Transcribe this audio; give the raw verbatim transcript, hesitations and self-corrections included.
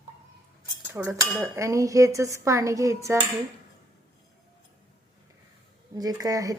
थोडं थोडं आणि हेचच पाणी घ्यायचं आहे, जे काय आहे.